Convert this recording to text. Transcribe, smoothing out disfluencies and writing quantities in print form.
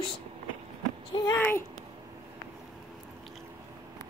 Say hi.